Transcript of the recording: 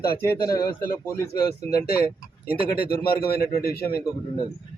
అచేతన వ్యవస్థలో పోలీస్ వ్యవస్థ ఉందంటే ఇంతకంటే దుర్మార్గమైనటువంటి విషయం ఇంకొకటి ఉండదు.